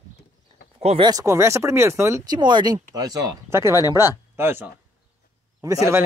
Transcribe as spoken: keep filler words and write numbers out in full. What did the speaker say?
Conversa, conversa primeiro, senão ele te morde, hein? Tyson. Será que ele vai lembrar? Tyson. Vamos ver se ele vai lembrar.